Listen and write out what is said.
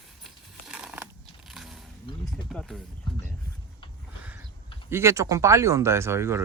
이 색깔을 했네. 이게 조금 빨리 온다 해서 이거를.